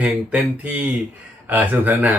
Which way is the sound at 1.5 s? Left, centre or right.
Right.